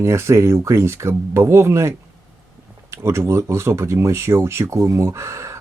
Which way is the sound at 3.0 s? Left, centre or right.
Right.